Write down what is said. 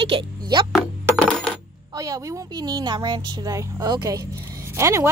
It. Yep. Oh yeah, we won't be needing that ranch today. Okay. Anyway.